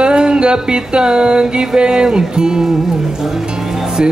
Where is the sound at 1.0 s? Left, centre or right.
Right.